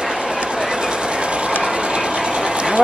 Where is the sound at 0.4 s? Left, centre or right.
Right.